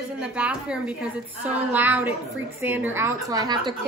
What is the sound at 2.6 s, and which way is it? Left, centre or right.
A woman's voice, centre.